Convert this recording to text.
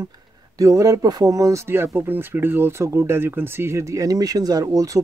The overall performance, the app opening speed is also good. As you can see here, the animations are also